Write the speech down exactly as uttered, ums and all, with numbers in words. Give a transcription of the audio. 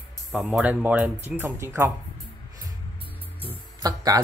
Và model modem chín không chín không. Tất cả.